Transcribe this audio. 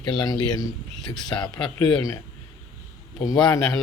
กำลังเรียนศึกษาพระเครื่องเนี่ย ผมว่านะ